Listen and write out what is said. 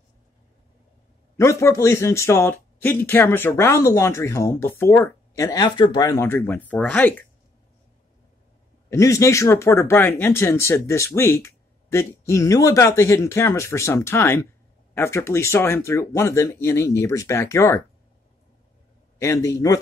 Northport Police installed hidden cameras around the Laundrie home before and after Brian Laundrie went for a hike. A News Nation reporter Brian Entin said this week that he knew about the hidden cameras for some time after police saw him through one of them in a neighbor's backyard. And the North